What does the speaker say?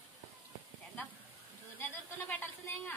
చేద్దాం, దూరినే దూరుకున్న పెట్టాల్సిందే ఇంకా.